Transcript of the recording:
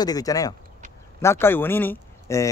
되고 있잖아요. 낙과의 원인이.